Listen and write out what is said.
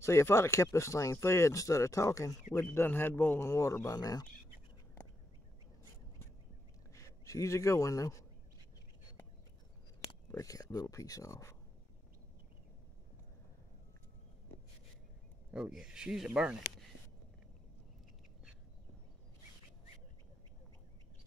See, if I'd have kept this thing fed instead of talking, we'd have done had boiling water by now. She's a going though. Break that little piece off. Oh yeah, she's a burning.